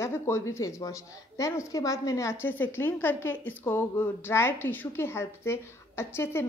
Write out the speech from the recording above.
या फिर कोई भी face wash. Then उसके बाद मैंने अच्छे से क्लीन करके इसको ड्राई टिश्यू की हेल्प से अच्छे से।